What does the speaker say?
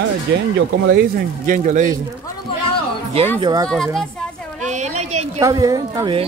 Yenyo, ¿cómo le dicen? Yenyo le dicen. Yenyo va a cocinar. Está bien, está bien.